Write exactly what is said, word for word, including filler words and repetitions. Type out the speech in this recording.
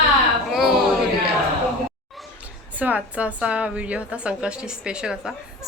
So आजचा असा video होता संकष्टी स्पेशल असा.